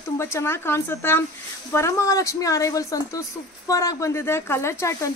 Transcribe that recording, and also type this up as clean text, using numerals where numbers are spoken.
ತುಂಬ ಚೆನ್ನಾಗಿ ಕಾಣಿಸುತ್ತೆ. ವರಮಹಾಲಕ್ಷ್ಮಿ ಅರೈವಲ್ಸ್ ಅಂತೂ ಸೂಪರ್ ಆಗಿ ಬಂದಿದೆ. ಕಲರ್ ಚಾರ್ಟ್ ಅಂತೂ.